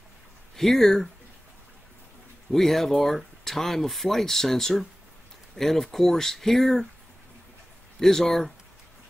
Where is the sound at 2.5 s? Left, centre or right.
Centre.